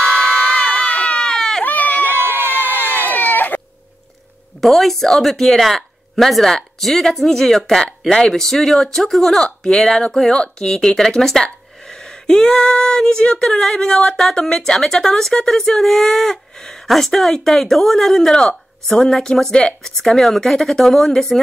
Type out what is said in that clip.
Voice of ピエラー。まずは10月24日ライブ終了直後のピエラーの声を聞いていただきました。いやー、24日のライブが終わった後めちゃめちゃ楽しかったですよね。明日は一体どうなるんだろう。そんな気持ちで2日目を迎えたかと思うんですが。